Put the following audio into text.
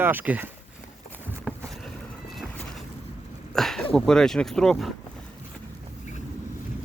Поперечних строп.